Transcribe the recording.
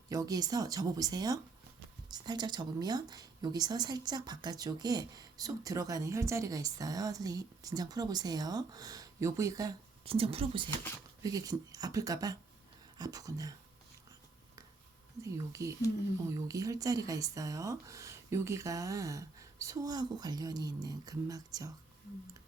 여기에서 접어보세요. 살짝 접으면 여기서 살짝 바깥쪽에 쏙 들어가는 혈자리가 있어요. 선생님 긴장 풀어보세요. 요 부위가 긴장 풀어보세요. 왜 이렇게 아플까봐? 아프구나. 선생님 여기 여기 혈자리가 있어요. 여기가 소화하고 관련이 있는 근막적.